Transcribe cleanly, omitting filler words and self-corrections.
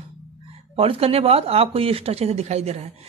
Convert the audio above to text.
Polish करने के बाद आपको ये स्ट्रक्चर से दिखाई दे रहा है।